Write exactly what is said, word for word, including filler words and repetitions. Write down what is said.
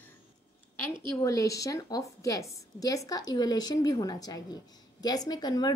And evolution of gas, gas का evolution भी होना चाहिए, गैस में कन्वर्ट।